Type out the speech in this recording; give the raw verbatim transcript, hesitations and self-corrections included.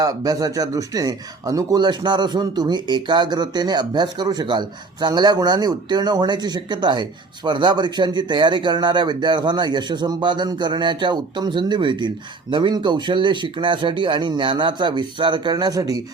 अभ्यासाच्या दृष्टीने अनुकूल असणार असून तुम्ही एकाग्रतेने अभ्यास करू शकाल. चांगल्या गुणांनी उत्तीर्ण होण्याची शक्यता आहे. स्पर्धा परीक्षांची तयारी करणाऱ्या विद्यार्थ्यांना यशसंपादन करण्याच्या उत्तम संधी मिळतील. नवीन कौशल्य शिकण्यासाठी आणि ज्ञानाचा विस्तार करण्यासाठी.